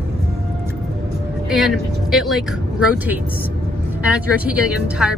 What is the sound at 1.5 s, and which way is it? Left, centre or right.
Speech, centre.